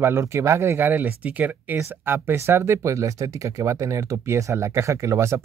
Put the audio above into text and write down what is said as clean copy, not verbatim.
Valor que va a agregar el sticker es, a pesar de pues la estética que va a tener tu pieza, la caja que lo vas a